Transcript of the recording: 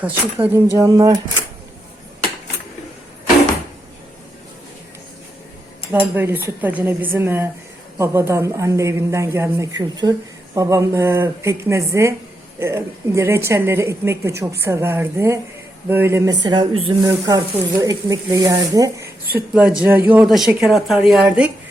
Kaşık alayım canlar. Ben böyle sütlacını bizim babadan, anne evinden gelme kültür. Babam pekmezi, reçelleri ekmekle çok severdi. Böyle mesela üzümü, karpuzu ekmekle yerdi. Sütlacı, yoğurda şeker atar yerdik.